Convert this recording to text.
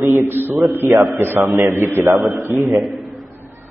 एक सूरत की आपके सामने अभी तिलावत की है।